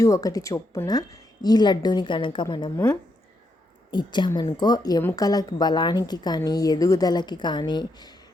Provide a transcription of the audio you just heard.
ఒకటి చొప్పున ఈ లడ్డూని కనుక మనము ఇచ్చామనుకో, ఎముకల బలానికి కానీ ఎదుగుదలకి కానీ.